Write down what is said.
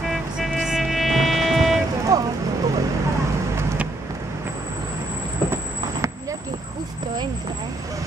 Mirá que justo entra, ¿eh?